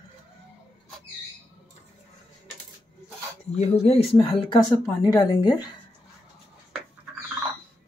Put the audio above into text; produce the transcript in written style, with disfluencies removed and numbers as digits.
तो ये हो गया। इसमें हल्का सा पानी डालेंगे।